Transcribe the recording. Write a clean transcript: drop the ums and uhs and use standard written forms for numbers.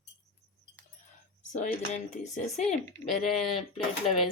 So ఇది నేను తీసేసి వేరే ప్లేట్లో.